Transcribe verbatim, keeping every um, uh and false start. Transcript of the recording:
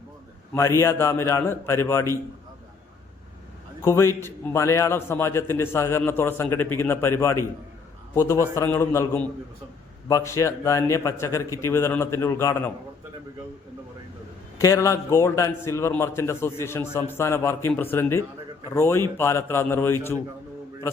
മരിയാദാമിലാണ് പരിപാടി. കുവൈറ്റ് മലയാള സമാജത്തിന്റെ സഹകരണത്തോടെ സംഘടിപ്പിക്കുന്ന പരിപാടിയിൽ പുതുവസ്ത്രങ്ങളും നൽകും. ഭക്ഷ്യ ധാന്യ പച്ചക്കറി കിറ്റ് വിതരണത്തിന്റെ ഉദ്ഘാടനം പ്രവർത്തന മികവ് എന്ന് പറയുന്നത് Kerala Gold and Silver Merchant Association സംസ്ഥാന വർക്കിംഗ് പ്രസിഡന്റ് റോയി പാലത്ര നിർവഹിച്ചു.